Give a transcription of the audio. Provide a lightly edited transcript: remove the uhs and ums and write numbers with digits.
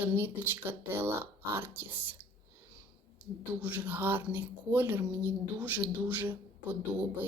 Ниточка Tela Artis. Дуже гарний колір, мені дуже-дуже подобається.